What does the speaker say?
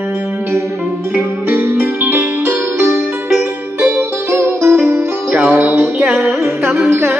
Trầu chẳng thắm.